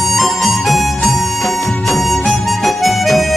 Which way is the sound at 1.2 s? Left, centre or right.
Left.